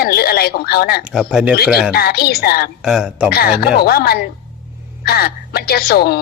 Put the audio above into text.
หรืออะไรของเขาน่ะ ครับ pineal หรือจุด gland ตาที่สาม ต่อม ค่ะ ไพเนียล เขาบอกว่ามัน ค่ะ มันจะส่ง